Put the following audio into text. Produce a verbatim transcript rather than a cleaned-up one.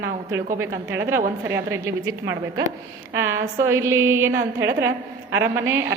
ನಾವು ತಿಳ್ಕೊಬೇಕಂತ ಹೇಳಿದ್ರೆ ಒಂದು ಸರಿ ಆದ್ರೆ ಇಲ್ಲಿ ವಿಸಿಟ್ ಮಾಡ್ಬೇಕು. ಸೊ ಇಲ್ಲಿ ಏನಂತ ಹೇಳಿದ್ರೆ ಅರಮನೆ.